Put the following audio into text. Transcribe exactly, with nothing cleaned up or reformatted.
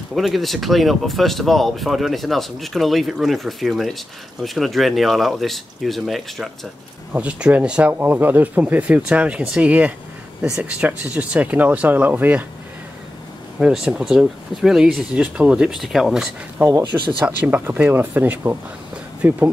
I'm going to give this a clean up, but first of all, before I do anything else, I'm just going to leave it running for a few minutes. I'm just going to drain the oil out of this using my extractor. I'll just drain this out. All I've got to do is pump it a few times. You can see here, this extractor's just taking all this oil out of here. Really simple to do. It's really easy to just pull the dipstick out on this. All what's just attaching back up here when I finish, but a few pumps.